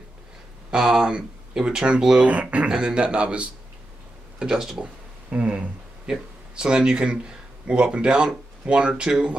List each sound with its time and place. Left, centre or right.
0.7 s speech: centre
5.3 s speech: centre